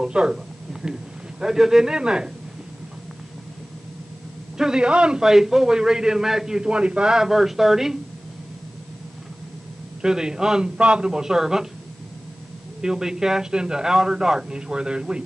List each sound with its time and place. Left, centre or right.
0.0 s a man's voice: centre
1.4 s a man's voice: centre
4.6 s a man's voice: centre
5.2 s a man's voice: centre
10.0 s a man's voice: centre
12.8 s a man's voice: centre